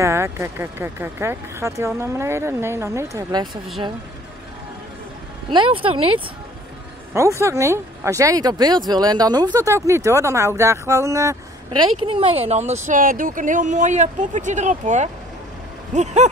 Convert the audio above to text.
Ja, kijk, kijk, kijk, kijk, kijk. Gaat hij al naar beneden? Nee, nog niet. Hij blijft even zo. Nee, hoeft ook niet. Hoeft ook niet. Als jij niet op beeld wil, en dan hoeft dat ook niet hoor. Dan hou ik daar gewoon rekening mee. En anders doe ik een heel mooi poppetje erop hoor.